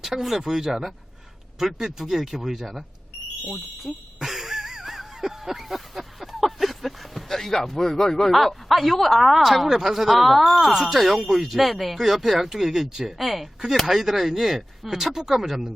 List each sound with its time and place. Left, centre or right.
0.0 s speech: centre
10.7 s speech: centre